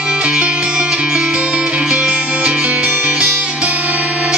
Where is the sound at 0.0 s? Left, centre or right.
Right.